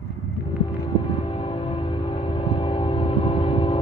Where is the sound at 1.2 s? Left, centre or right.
Left.